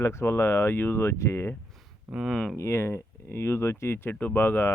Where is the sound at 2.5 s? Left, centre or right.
Left.